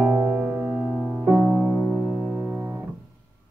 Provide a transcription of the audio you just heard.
(no speech)